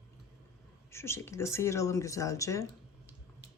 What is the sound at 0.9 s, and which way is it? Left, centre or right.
Speech, centre.